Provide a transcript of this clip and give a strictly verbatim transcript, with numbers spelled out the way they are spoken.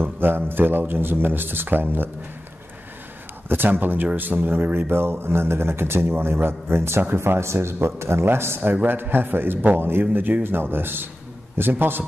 Um, theologians and ministers claim that the temple in Jerusalem is going to be rebuilt and then they're going to continue on in sacrifices, but unless a red heifer is born, even the Jews know this, it's impossible.